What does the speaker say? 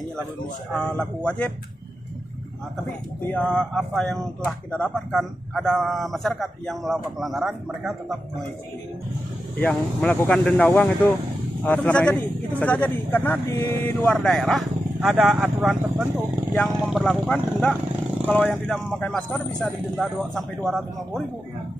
Ini lagu Indonesia, lagu wajib. Tapi apa yang telah kita dapatkan, ada masyarakat yang melakukan pelanggaran, mereka tetap mengikuti. Yang melakukan denda uang itu selama ini? Itu bisa jadi, karena di luar daerah ada aturan tertentu yang memberlakukan denda. Kalau yang tidak memakai masker bisa didenda sampai 250.000.